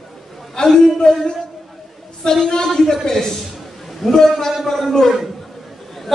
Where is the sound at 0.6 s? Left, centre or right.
Centre.